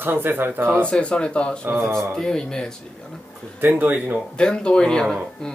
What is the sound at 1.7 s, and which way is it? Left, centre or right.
Speech, right.